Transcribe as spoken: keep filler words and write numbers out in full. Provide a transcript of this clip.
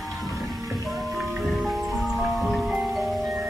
(no speech)